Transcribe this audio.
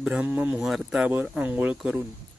ब्रह्ममुहूर्तावर आंघोळ करून.